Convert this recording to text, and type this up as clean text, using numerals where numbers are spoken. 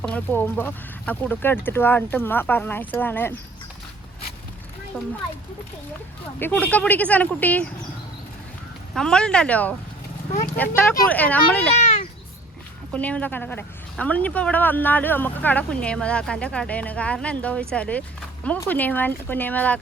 നിങ്ങൾ പോകുമ്പോൾ ആ കുടുക്ക എടുത്തിട്ട് വാങ്ങിട്ട് ഉമ്മ പറഞ്ഞയച്ചതാണ്. ഈ കുടുക്ക പിടിക്ക് സനക്കുട്ടി. നമ്മളുണ്ടല്ലോ എത്ര നമ്മളില്ല കുഞ്ഞേമതാക്കാന്റെ കട. നമ്മളിനിപ്പോൾ ഇവിടെ വന്നാലും നമുക്ക് കട കുഞ്ഞേമതാക്കാന്റെ കടയാണ്. കാരണം എന്താ വെച്ചാൽ നമുക്ക് കുഞ്ഞേമതാക്കാൻ.